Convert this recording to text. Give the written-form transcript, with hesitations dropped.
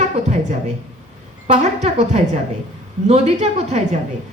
কোথায় যাবে, পাহাড়টা কোথায় যাবে, নদীটা কোথায় যাবে?